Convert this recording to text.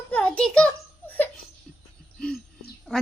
สวัสดีครับ